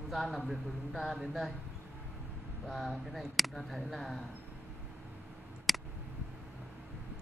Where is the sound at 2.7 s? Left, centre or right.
Centre.